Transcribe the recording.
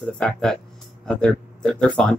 the fact that they're fun.